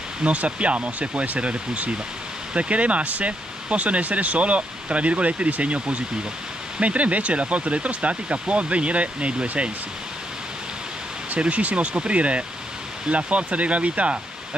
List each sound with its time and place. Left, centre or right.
0.2 s speech: right
11.3 s speech: right